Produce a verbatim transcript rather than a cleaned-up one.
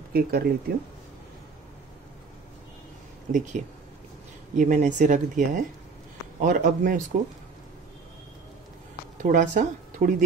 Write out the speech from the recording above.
के कर लेती हूँ। देखिए ये मैंने ऐसे रख दिया है और अब मैं उसको थोड़ा सा थोड़ी देर।